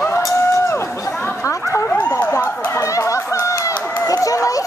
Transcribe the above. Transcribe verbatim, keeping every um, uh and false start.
I told her that dog would come back. Get your leash.